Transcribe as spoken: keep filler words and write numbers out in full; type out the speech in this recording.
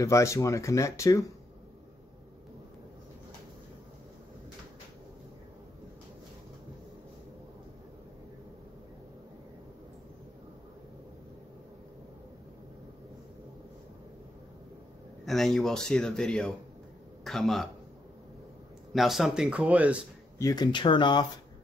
Device you want to connect to. And then you will see the video come up. Now something cool is you can turn off